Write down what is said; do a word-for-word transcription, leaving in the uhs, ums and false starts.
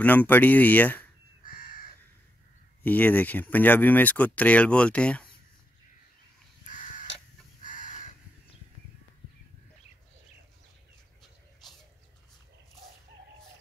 शबनम पड़ी हुई है। ये देखें, पंजाबी में इसको त्रेल बोलते हैं।